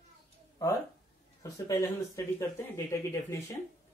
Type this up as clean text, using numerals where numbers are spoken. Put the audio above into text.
और सबसे पहले हम स्टडी करते हैं डेटा की डेफिनेशन।